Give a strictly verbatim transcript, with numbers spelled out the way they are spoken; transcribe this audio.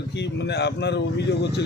কি মানে আপনার অভিযোগ হচ্ছে?